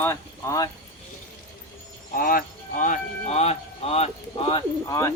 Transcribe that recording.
আয় আয় আয় আয় আয় আয় আয়।